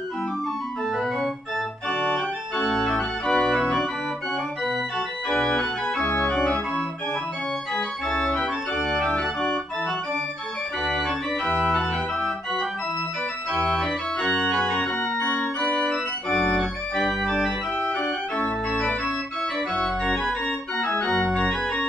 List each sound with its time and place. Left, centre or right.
1.9 s organ: centre
2.5 s organ: centre
5.3 s organ: centre
6.0 s organ: left
7.7 s organ: centre
10.8 s organ: centre
14.2 s organ: centre
17.8 s organ: centre